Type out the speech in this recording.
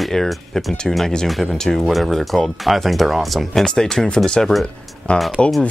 Air Pippen 2, Nike Zoom Pippen 2, whatever they're called. I think they're awesome. And stay tuned for the separate overview.